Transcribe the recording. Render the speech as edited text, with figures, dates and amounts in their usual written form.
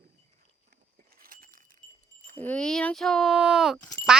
เฮ้ยน้องโชค ไป